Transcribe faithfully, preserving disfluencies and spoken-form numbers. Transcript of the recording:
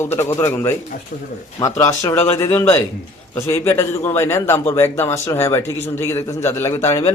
কবুতরটা কত রাখুন ভাই? আটশো টাকা। মাত্র আটশো টাকা করে দিয়ে দিন ভাই। তো এই পেয়ারটা যদি কোনো ভাই নেন, দাম পড়বে একদম আটশো। হ্যাঁ ভাই, ঠিকই শুন, ঠিকই দেখতেছেন, যাদের লাগবে তারা নেবেন।